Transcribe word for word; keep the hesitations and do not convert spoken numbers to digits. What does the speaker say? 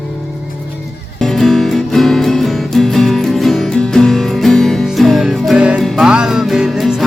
슬픈 마음 있는.